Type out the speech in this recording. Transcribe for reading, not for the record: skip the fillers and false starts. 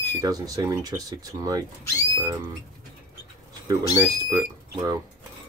She doesn't seem interested to mate. She's built a nest, but, well,